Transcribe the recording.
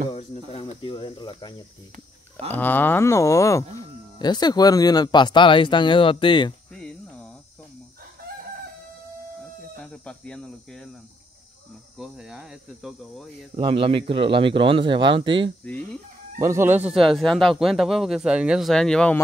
A ver si no estarán metidos dentro de la caña, tío. Ah, no. Ese fueron de una pastal, ahí están esos, tío. Sí, no, ¿cómo? Aquí están repartiendo lo que es las cosas ya. Este toca hoy. Este La microondas se llevaron, tío. Sí. Bueno, solo eso se han dado cuenta, pues, porque en eso se han llevado más.